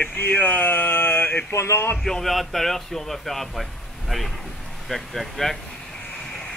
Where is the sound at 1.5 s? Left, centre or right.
Left.